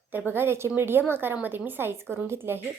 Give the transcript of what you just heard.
तर बघा, त्याचे मीडियम आकारामध्ये मी साईज करून घेतले आहे.